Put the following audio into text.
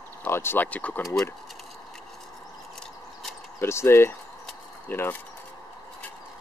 I just like to cook on wood. But it's there, you know.